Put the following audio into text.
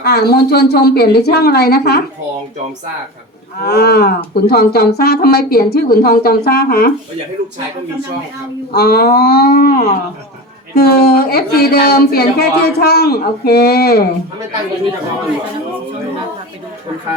มวลชวนชมเปลี่ยนเป็นช่องอะไรนะคะ ขุนทองจอมซ่าครับ ขุนทองจอมซ่าทำไมเปลี่ยนชื่อขุนทองจอมซ่าคะ เราอยากให้ลูกชายก็มีช่องครับ อ๋อ คือ FC เดิมเปลี่ยนแค่ชื่อช่อง โอเค ไม่ตั้งชื่อเจ้าของ คน